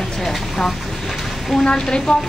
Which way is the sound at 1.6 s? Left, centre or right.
Left.